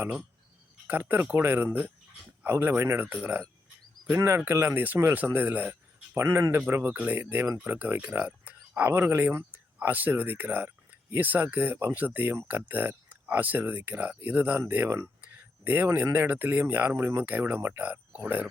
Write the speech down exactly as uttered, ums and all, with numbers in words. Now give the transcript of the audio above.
கர்த்தர் கூட இருந்து அவர்களை வழிநடத்துகிறார். பின்னாட்களில் அந்த இஸ்மவேல் சந்ததியில் பன்னெண்டு பிரபுக்களை தேவன் பிறக்க வைக்கிறார். அவர்களையும் ஆசீர்வதிக்கிறார். ஈசாக்கு வம்சத்தையும் கர்த்தர் ஆசீர்வதிக்கிறார். இதுதான் தேவன். தேவன் எந்த இடத்துலையும் யார் மூலியமும் கைவிட மாட்டார், கூட இருப்பார்.